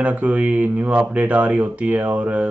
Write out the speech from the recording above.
ना कोई new update आ रही होती है और।